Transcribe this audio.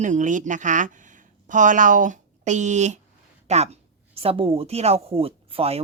1 ลิตรนะคะ พอเราตี กับสบู่ที่เราขูดฝอย